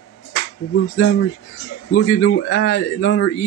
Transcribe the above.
Will Stammers looking to add another.